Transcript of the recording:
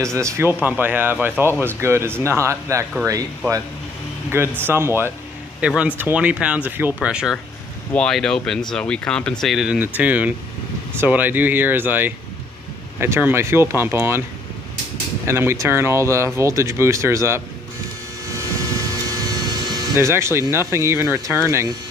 Is this fuel pump I have, I thought was good, is not that great, but good somewhat. It runs 20 pounds of fuel pressure wide open, so we compensated in the tune. So what I do here is I turn my fuel pump on, and then we turn all the voltage boosters up. There's actually nothing even returning.